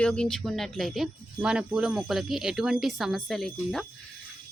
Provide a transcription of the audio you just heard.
ఉపయోగించుకున్నట్లయితే మన పూల మొక్కలకి ఎటువంటి సమస్య లేకుండా.